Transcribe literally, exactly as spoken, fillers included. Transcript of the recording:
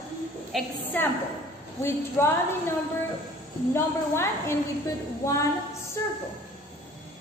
Example, we draw the number number one and we put one circle.